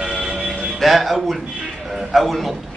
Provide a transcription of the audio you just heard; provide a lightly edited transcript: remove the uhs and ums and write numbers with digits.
ده أول نقطة.